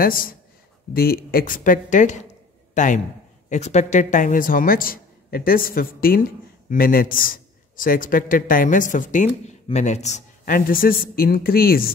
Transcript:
The expected time. Expected time is how much? It is 15 minutes. So expected time is 15 minutes, and this is increased.